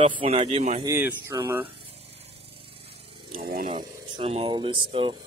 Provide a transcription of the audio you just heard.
When I get my hedge trimmer, I want to trim all this stuff.